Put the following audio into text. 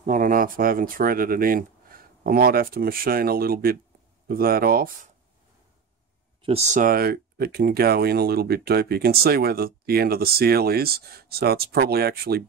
Not enough, I haven't threaded it in. I might have to machine a little bit of that off, just so it can go in a little bit deeper. You can see where the end of the seal is, so it's probably actually